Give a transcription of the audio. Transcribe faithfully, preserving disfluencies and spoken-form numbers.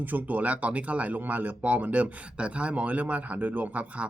ช่วงตัวแล้วตอนนี้ก็ไหลลงมาเหลือปอเหมือนเดิม แต่ถ้าให้มองในเรื่องมาตรฐานโดยรวมครับคา